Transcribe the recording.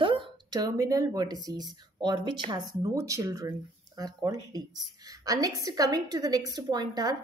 The terminal vertices or which has no children are called leaves. And next, coming to the next point are